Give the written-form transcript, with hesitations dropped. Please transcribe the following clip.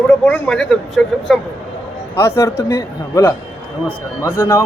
एवढं बोलून माझे संपलं. हा सर, तुम्ही हां बोला. नमस्कार, माझं नाव.